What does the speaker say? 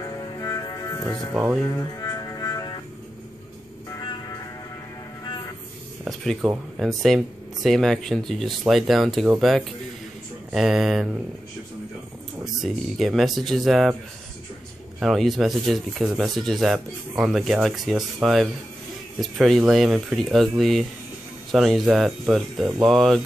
There's the volume. That's pretty cool. And same actions, you just slide down to go back, and let's see, you get messages app. I don't use messages because the messages app on the Galaxy S5 is pretty lame and pretty ugly, so I don't use that. But the log.